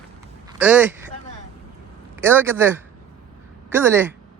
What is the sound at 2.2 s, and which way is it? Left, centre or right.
Speech, centre.